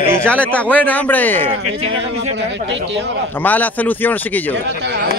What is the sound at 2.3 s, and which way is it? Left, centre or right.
Speech, right.